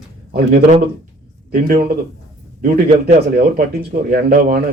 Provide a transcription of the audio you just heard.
వాళ్ళు నిద్ర ఉండదు, తిండి ఉండదు, డ్యూటీకి వెళ్తే అసలు ఎవరు పట్టించుకోరు, ఎండ వాన.